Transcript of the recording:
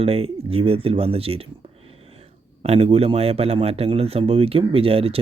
ജീവിതത്തിൽ വന്നു ചേരും. അനുകൂലമായ പല മാറ്റങ്ങളും സംഭവിക്കും. വിചാരിച്ച